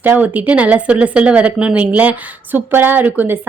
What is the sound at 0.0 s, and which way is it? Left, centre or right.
A woman's voice, right.